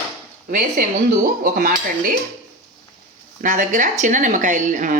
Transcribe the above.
వేసే ముందు ఒక మాట అండి, నా దగ్గర చిన్న నిమ్మకాయలు.